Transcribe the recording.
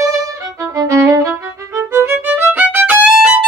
(no speech)